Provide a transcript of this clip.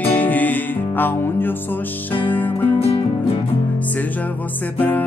Aonde eu sou chama, seja você brasa.